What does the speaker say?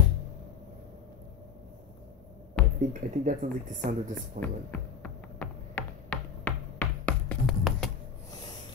I think that sounds like the sound of disappointment.